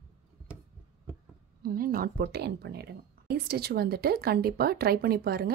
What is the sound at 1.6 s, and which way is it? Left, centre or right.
Speech, right.